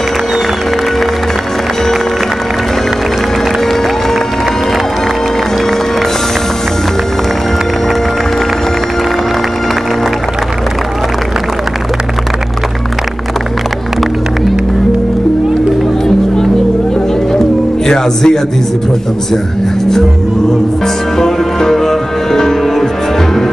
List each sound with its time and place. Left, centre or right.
17.8 s speech: centre
21.2 s music: centre